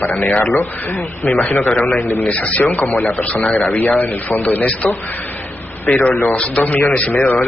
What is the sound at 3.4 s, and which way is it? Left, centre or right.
Speech, centre.